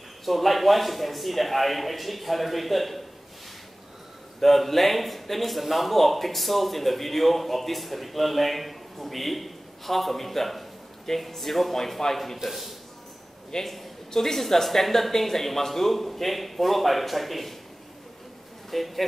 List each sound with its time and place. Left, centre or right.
0.2 s speech: centre
4.4 s speech: centre
12.4 s speech: centre
13.5 s speech: centre
18.7 s speech: centre